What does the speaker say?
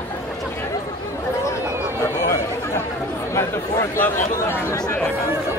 My boy. I'm at the fourth level. All the levels are sick.